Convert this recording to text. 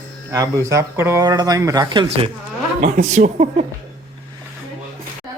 આ બધું સાફ કરવા વાળા તો એમ રાખેલ છે માણસો.